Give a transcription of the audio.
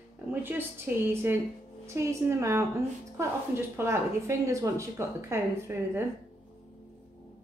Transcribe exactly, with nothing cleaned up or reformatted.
And we're just teasing, teasing them out, and quite often just pull out with your fingers once you've got the comb through them.